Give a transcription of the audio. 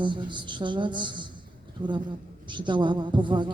Strzelec, która przydała powagi.